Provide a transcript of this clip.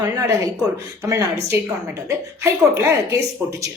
Tamil Nadu high court, Tamil Nadu state government வந்து ஹைகோர்ட்ல case போட்டுச்சு.